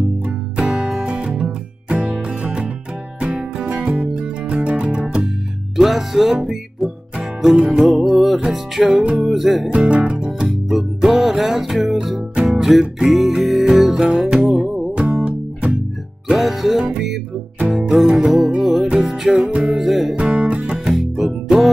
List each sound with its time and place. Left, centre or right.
0.2 s music: right
5.8 s music: centre
9.7 s music: right
10.5 s music: centre
15.0 s music: right
16.3 s music: centre
19.4 s music: centre
19.8 s music: centre
20.2 s music: right
20.9 s music: centre